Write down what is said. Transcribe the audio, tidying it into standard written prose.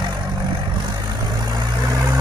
(no speech)